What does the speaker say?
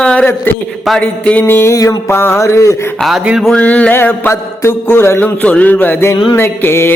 படித்து நீயும் பாரு, அதில் உள்ள 10 குறளும் சொல்வதென்ன.